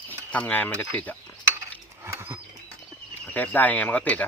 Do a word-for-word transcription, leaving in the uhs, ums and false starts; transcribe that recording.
ทำไงมันจะติดอะ เทปได้ยังไงมันก็ติดอะ